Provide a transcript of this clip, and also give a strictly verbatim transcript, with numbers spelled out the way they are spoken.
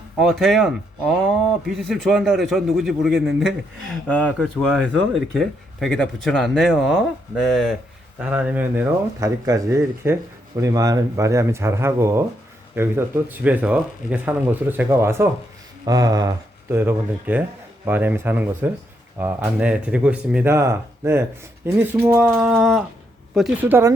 어, 태연. 어, 비티에스를 좋아한다 그래. 전 누군지 모르겠는데, 아, 그걸 좋아해서 이렇게 벽에다 붙여놨네요. 네. 하나님의 은혜로 다리까지 이렇게 우리 마- 마리암이 잘하고, 여기서 또 집에서 이렇게 사는 곳으로 제가 와서, 아, 또 여러분들께 마리암이 사는 곳을 아, 안내해 드리고 있습니다. 네. Ini semua berarti saudara.